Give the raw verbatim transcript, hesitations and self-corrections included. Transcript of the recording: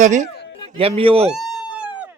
అని ఎంఈఓ.